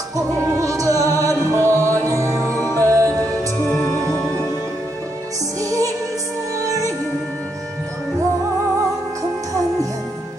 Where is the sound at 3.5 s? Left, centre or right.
Left.